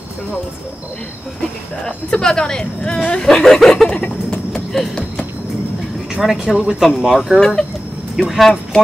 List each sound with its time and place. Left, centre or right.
1.9 s speech: centre
3.9 s a sound: centre
6.2 s speech: centre
7.3 s speech: centre